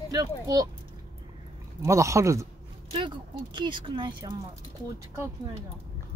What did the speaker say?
で、ここ。まだ春。というか、ここ木少ないし、あんま。こう近くないじゃん。